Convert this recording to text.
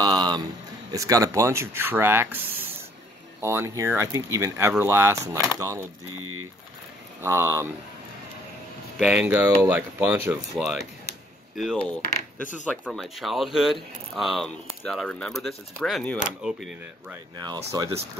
It's got a bunch of tracks on here. I think even Everlast and like Donald D, Bango, like a bunch of like ill. This is like from my childhood that I remember this. It's brand new and I'm opening it right now. So I just